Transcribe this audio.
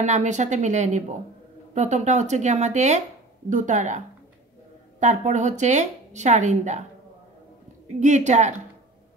নামের সাথে মিলিয়ে নিব। প্রথমটা হচ্ছে কি আমাদের দুতারা, তারপর হচ্ছে সারিন্দা, গিটার।